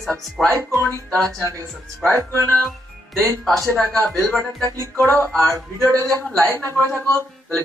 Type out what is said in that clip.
Subscribe করোনি তারা চ্যানেলটাকে সাবস্ক্রাইব করে নাও, দেন পাশে থাকা বেল বাটনটা ক্লিক করো, আর ভিডিওটা যদি এখন লাইক না করে থাকো তাহলে।